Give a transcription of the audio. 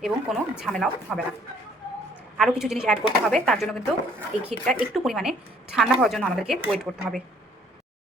এবং কোনো ঝামেলাও হবে না। আরও কিছু জিনিস অ্যাড করতে হবে, তার জন্য কিন্তু এই ক্ষীরটা একটু পরিমাণে ঠান্ডা হওয়ার জন্য আমাদেরকে ওয়েট করতে হবে।